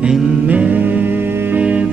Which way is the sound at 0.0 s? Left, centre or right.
Centre.